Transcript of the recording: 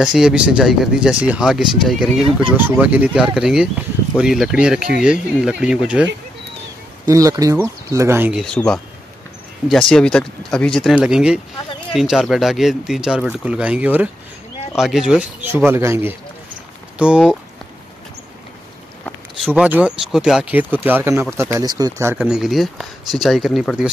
जैसे ही अभी सिंचाई कर दी, जैसे ही आगे सिंचाई करेंगे, इनको जो है सुबह के लिए तैयार करेंगे। और ये लकड़ियाँ रखी हुई है, इन लकड़ियों को जो है, इन लकड़ियों को लगाएंगे सुबह। जैसे अभी तक, अभी जितने लगेंगे 3-4 बेड आगे, 3-4 बेड को लगाएंगे और आगे जो है सुबह लगाएंगे। तो सुबह जो है इसको तैयार, खेत को तैयार करना पड़ता है। पहले इसको तैयार करने के लिए सिंचाई करनी पड़ती है।